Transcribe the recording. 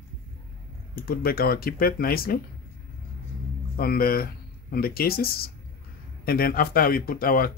We put back our keypad nicely on the cases, and then after we put our